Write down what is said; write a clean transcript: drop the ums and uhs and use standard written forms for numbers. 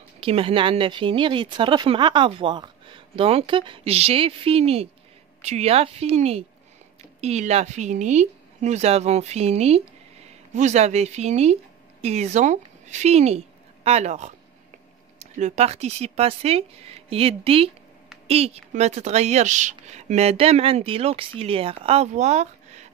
كيما هنا عندنا finir يتصرف مع avoir. Donc j'ai fini, tu as fini, il a fini, nous avons fini, vous avez fini, ils ont fini. Alors le participe passé يدي i، ما تتغيرش مادام عندي l'auxiliaire avoir.